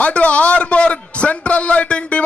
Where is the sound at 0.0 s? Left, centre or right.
Left.